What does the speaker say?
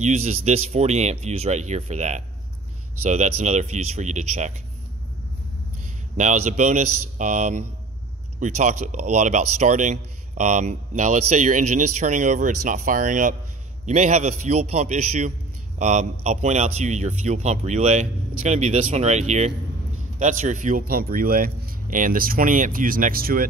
Uses this 40 amp fuse right here for that. So that's another fuse for you to check. Now, as a bonus, we've talked a lot about starting. Now let's say your engine is turning over, it's not firing up. You may have a fuel pump issue. I'll point out to you your fuel pump relay. It's going to be this one right here. That's your fuel pump relay, and this 20 amp fuse next to it.